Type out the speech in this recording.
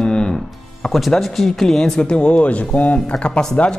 a quantidade de clientes que eu tenho hoje, com a capacidade